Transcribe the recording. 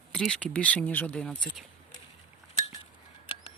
Трішки більше, ніж 11.